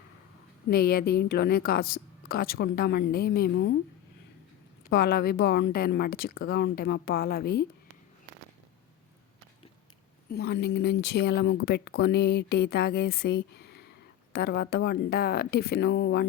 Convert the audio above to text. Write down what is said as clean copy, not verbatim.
నెయ్యి అది ఇంట్లోనే కాచుకుంటామండి మేము. పాలు అవి బాగుంటాయి అన్నమాట, చిక్కగా ఉంటాయి మా పాలు అవి. మార్నింగ్ నుంచి అలా ముగ్గు పెట్టుకొని టీ తాగేసి తర్వాత వంట, టిఫిను.